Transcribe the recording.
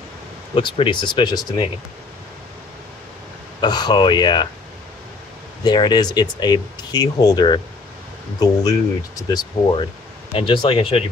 Looks pretty suspicious to me. Oh yeah. There it is. It's a key holder glued to this board. And just like I showed you